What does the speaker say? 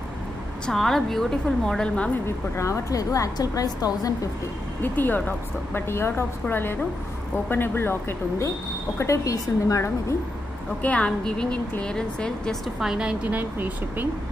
చాలా beautiful model ma'am. ఇవి ఇప్పుడు రావట్లేదు. Actual price 1050 with year టాప్స్తో, but ear tops కూడా లేదు, ఓపెనబుల్ లాకెట్ ఉంది. ఒకటే పీస్ ఉంది మేడం ఇది. Okay, I'm giving in clearance sale just 599 free shipping.